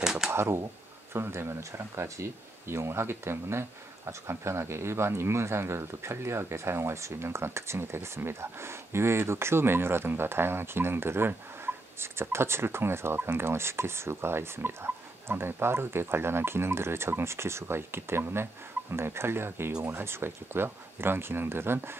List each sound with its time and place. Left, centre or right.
0.0 s typewriter: centre
0.3 s speech: right